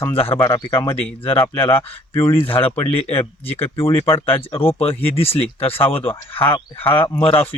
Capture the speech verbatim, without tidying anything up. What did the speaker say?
समजा हरभरा पिकामध्ये जर आपल्याला पिवळी झाडं पडली, अ, जी काही पिवळी पडतात रोपं ही दिसली तर सावध व्हा. हा हा मर असू.